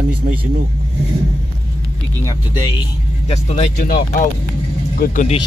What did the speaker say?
Is my Chinook picking up today, just to let you know how good condition.